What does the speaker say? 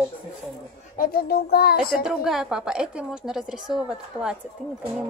Это другая. Это другая, папа. Это можно разрисовывать в платье. Ты не понимаешь.